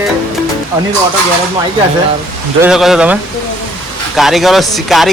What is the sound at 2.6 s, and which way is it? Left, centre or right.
Speech, centre.